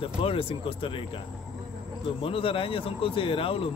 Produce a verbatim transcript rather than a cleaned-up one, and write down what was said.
The forest in Costa Rica. Los monos arañas son considerados los